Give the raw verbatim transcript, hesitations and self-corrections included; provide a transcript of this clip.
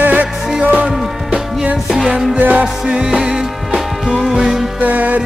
Y enciende así tu interior.